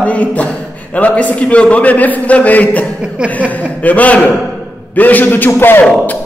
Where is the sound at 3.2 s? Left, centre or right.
Right.